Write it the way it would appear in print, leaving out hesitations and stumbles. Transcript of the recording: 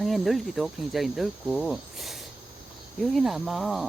방의 넓이도 굉장히 넓고, 여기는 아마